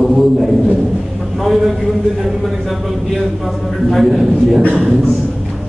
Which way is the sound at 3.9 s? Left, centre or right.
Centre.